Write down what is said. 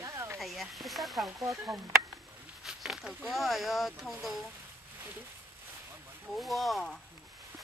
係啊。膝頭哥痛。膝頭哥係啊，痛到冇喎。